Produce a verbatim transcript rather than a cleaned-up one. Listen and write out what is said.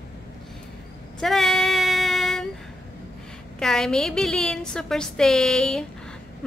Charan! Kay Maybelline Superstay.